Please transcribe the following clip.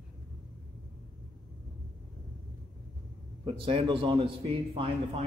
Put sandals on his feet, find the fine.